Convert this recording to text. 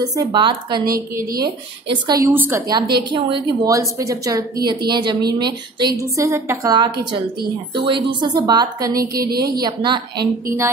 से बात करने के लिए इसका यूज करते हैं। आप देखे होंगे कि वॉल्स पे जब चढ़ती रहती हैं जमीन में तो एक दूसरे से टकरा के चलती हैं, तो वो एक दूसरे से बात करने के लिए ये अपना एंटीना।